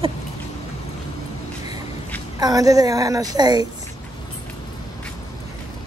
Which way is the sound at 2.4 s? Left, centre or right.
Centre.